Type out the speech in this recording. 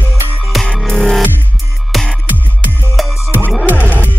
(no speech)